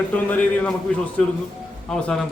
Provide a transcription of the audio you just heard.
കിട്ടുമെന്ന രീതിയിൽ നമുക്ക് വിശ്വസിച്ചിരുന്നു. അവസാനം.